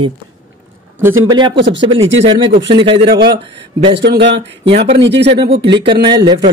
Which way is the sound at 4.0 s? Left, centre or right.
Right.